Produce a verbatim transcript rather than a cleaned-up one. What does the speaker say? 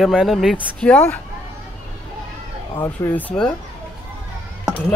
ये मैंने मिक्स किया और फिर इसमें।